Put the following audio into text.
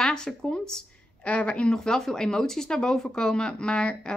Fase komt, waarin nog wel veel emoties naar boven komen, maar